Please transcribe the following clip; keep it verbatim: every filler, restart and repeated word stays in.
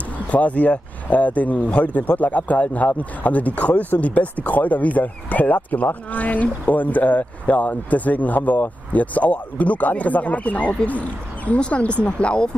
Quasi äh, den, heute den Potluck abgehalten haben, haben sie die größte und die beste Kräuterwiese platt gemacht. Nein. Und, äh, ja, und deswegen haben wir jetzt auch genug andere Sachen. Ja, genau, wir, wir müssen dann ein bisschen noch laufen.